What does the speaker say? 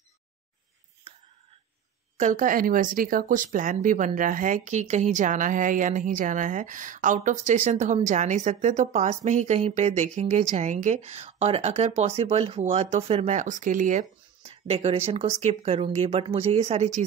कल का एनिवर्सरी का कुछ प्लान भी बन रहा है कि कहीं जाना है या नहीं जाना है। Out of station तो हम जा नहीं सकते, तो पास में ही कहीं पे देखेंगे, जाएंगे, और अगर पॉसिबल हुआ तो फिर मैं उसके लिए डेकोरेशन को स्किप करूँगी। बट मुझे ये सारी चीज़ें।